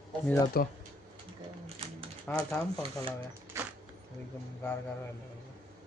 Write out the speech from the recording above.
मी जातो. हा, थांब, पंखा लावूया. एकदम गार गार व्हायला लागलं.